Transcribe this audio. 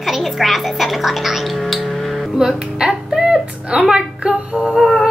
Cutting his grass at 7 o'clock at night. Look at that. Oh my god.